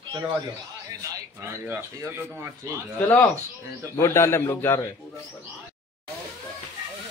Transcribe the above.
चलो आ जाओ। हाँ, ये तो तुम्हारा ठीक है। चलो वोट डालने हम लोग जा रहे हैं।